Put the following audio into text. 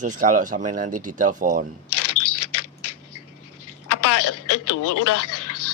Kalau sampai nanti ditelepon. Apa itu udah.